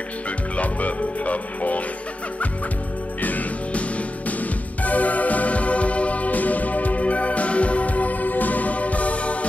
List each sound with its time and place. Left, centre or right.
0.6 s music: left
3.2 s music: left